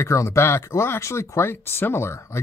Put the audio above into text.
On the back, well, actually quite similar. I